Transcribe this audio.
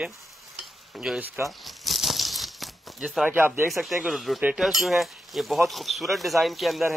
जो इसका जिस तरह के आप देख सकते हैं कि रोटेटर्स जो है ये बहुत खूबसूरत डिज़ाइन के अंदर है।